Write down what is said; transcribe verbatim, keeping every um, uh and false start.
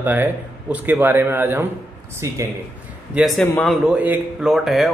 है उसके बारे में आज हम सीखेंगे। जैसे मान लो एक प्लॉट है।